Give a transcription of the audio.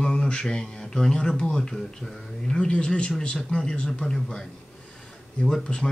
Самовнушения, то они работают. И люди излечивались от многих заболеваний. И вот посмотрите.